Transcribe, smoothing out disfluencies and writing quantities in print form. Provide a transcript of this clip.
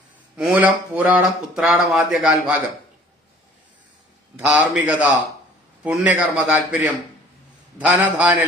മൂലം, പൂരാടം, ഉത്രാടം ആദ്യ കാൽഭാഗം. ധാർമ്മികത, പുണ്യകർമ്മ താല്പര്യം, ധനധാന്യ.